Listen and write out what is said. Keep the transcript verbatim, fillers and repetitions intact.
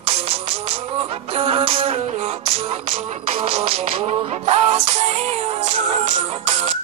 I was playing you.